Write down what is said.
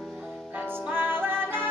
That smile.